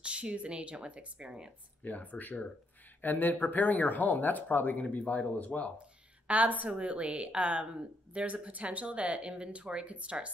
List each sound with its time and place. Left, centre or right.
0.0 s speech: right
1.9 s speech: left
6.2 s speech: right